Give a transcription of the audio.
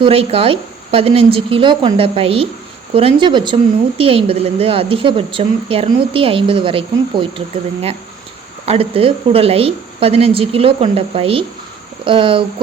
சுரைக்காய் 15 கிலோ கொண்ட பை குறைஞ்சபட்சம் 150லேருந்து அதிகபட்சம் 250 வரைக்கும் போயிட்டுருக்குதுங்க. அடுத்து புடலை 15 கிலோ கொண்ட பை.